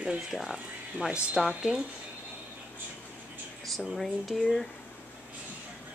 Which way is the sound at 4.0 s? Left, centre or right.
Centre.